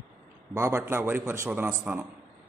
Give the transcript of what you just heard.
బాపట్ల వరి పరిశోధనా స్థానం.